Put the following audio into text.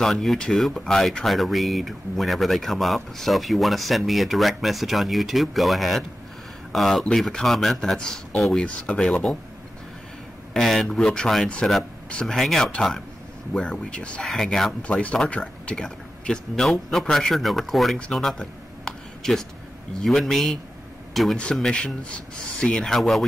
On YouTube, I try to read whenever they come up, so if you want to send me a direct message on YouTube, go ahead. Leave a comment, that's always available. And we'll try and set up some hangout time where we just hang out and play Star Trek together. Just no pressure, no recordings, no nothing. Just you and me doing some missions, seeing how well we